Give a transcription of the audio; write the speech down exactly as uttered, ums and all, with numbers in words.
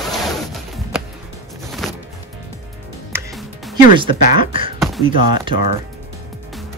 Here is the back. We got our